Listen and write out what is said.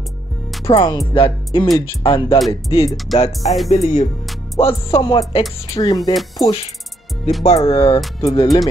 pranks that Image and Dolly did that I believe was somewhat extreme. They pushed the barrier to the limit.